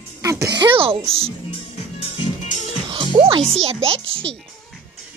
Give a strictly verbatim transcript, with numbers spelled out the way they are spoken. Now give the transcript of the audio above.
And pillows. Oh, I see a bed sheet.